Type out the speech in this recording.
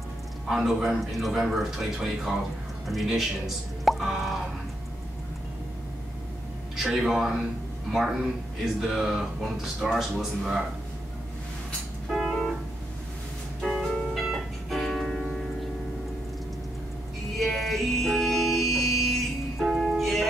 In November of 2020 called Ammunitions. Trayvon Martin is the one of the stars, so listen to that. Yeah.